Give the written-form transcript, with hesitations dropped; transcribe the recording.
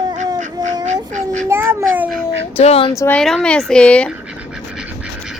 જો અંશુભાઈ રમે છે.